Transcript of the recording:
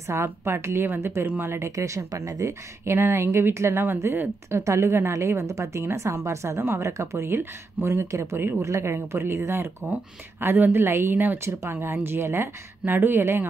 சாப்பாட்டிலேயே வந்து பெருமாளை டெக்கரேஷன் பண்ணது. ஏன்னா எங்கள் வீட்டிலலாம் வந்து தழுகனாலே வந்து பார்த்திங்கன்னா சாம்பார் சாதம், அவரைக்காய் பொரியல், முருங்கைக்கீரை பொரியல், உருளைக்கிழங்கு பொரியல் இதுதான் இருக்கும். அது வந்து லைனாக வச்சுருப்பாங்க. 5 இலை, நடு இலை எங்கள்.